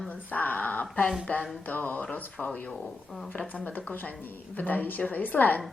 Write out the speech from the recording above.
Za pędem do rozwoju, wracamy do korzeni. Wydaje się, że jest lęk.